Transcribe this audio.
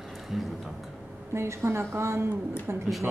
Ինչ վտանգ։ Ներիշխանական խնդիրների։